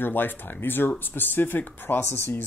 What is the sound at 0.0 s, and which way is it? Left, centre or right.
Speech, left.